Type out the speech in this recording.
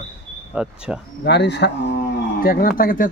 আচ্ছা। গাড়ি টেকনাফ থেকে।